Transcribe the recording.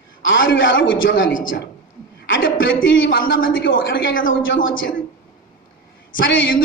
6,000 ఉద్యోగాలు ఇచ్చారు. అంటే ప్రతి 100 మందికి ఒక్కడికే కదా ఉద్యోగం వచ్చేది. సరే,